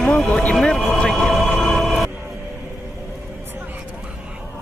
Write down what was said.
Перемогу і мир в Україну.